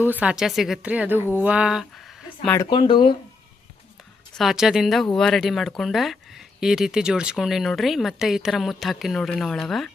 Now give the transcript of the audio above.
ಸಾಚ ಸಿಗತ್ರಿ, ಅದು ಹೂವು ಮಾಡಿಕೊಂಡು ಸಾಚಾದಿಂದ ಹೂವು ರೆಡಿ ಮಾಡ್ಕೊಂಡು ಈ ರೀತಿ ಜೋಡಿಸ್ಕೊಂಡು ನೋಡ್ರಿ. ಮತ್ತು ಈ ಥರ ಮುತ್ತು ಹಾಕಿ ನೋಡ್ರಿ ನಾ ಒಳಗೆ.